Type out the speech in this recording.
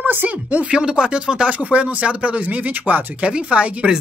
Como assim? Um filme do Quarteto Fantástico foi anunciado para 2024 e Kevin Feige,